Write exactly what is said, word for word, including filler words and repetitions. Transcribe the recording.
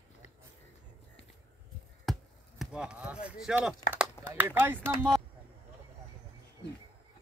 वाह चलो इक्कीस नंबर।